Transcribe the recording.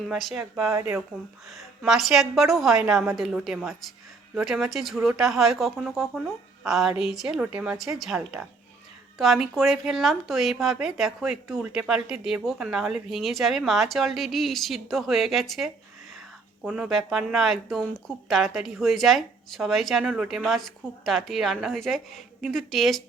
মাসে একবার এরকম, মাসে একবারও হয় না আমাদের লোটে মাছ। লোটে মাছের ঝুড়োটা হয় কখনো কখনো, আর এই যে লোটে মাছের ঝালটা তো আমি করে ফেললাম। তো এইভাবে দেখো একটু উল্টে পাল্টে দেবো, না হলে ভেঙে যাবে। মাছ অলরেডি সিদ্ধ হয়ে গেছে, কোনো ব্যাপার না, একদম খুব তাড়াতাড়ি হয়ে যায়। সবাই জানো লোটে মাছ খুব তাড়াতাড়ি রান্না হয়ে যায়, কিন্তু টেস্ট।